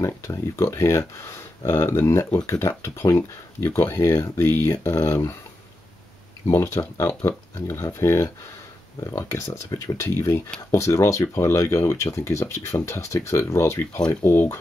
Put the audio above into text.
Connector. You've got here the network adapter point. You've got here the monitor output, and you'll have here, I guess that's a picture of a TV. Obviously the Raspberry Pi logo, which I think is absolutely fantastic. So RaspberryPi.org.